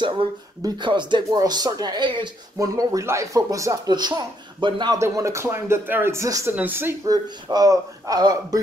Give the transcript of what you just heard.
Because they were a certain age when Lori Lightfoot was after Trump, but now they want to claim that they're existing in secret.